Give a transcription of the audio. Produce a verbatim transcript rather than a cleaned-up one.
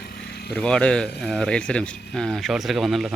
ഒരുപാട് റീൽസിലും ഷോർട്സിലൊക്കെ വന്നുള്ള.